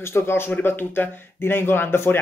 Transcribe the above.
Questo gol sulla ribattuta di Nainggolan da fuori